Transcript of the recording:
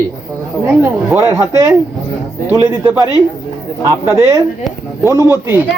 বরের হাতে তুলে দিতে পারি আপনাদের অনুমতি।